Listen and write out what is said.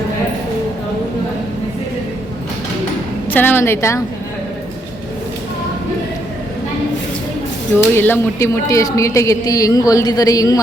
ಚೆನ್ನಾಗಿ ಬಂದೈತಾ? ಅಯ್ಯೋ, ಎಲ್ಲ ಮುಟ್ಟಿ ಮುಟ್ಟಿ ಎಷ್ಟು ನೀಟಾಗಿ ಎತ್ತಿ ಹೆಂಗೆ ಹೊಲ್ದಿದ್ದಾರೆ, ಹೆಂಗೆ.